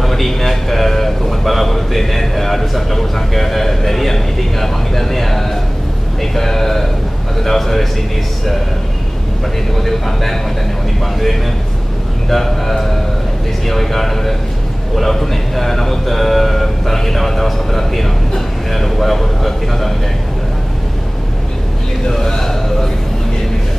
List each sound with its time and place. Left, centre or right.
0.0 s a man's voice: centre
9.8 s speech: centre
12.3 s a man's voice: centre
22.3 s a man's voice: centre